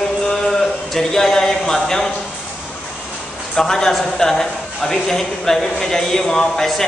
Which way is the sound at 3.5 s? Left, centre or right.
Centre.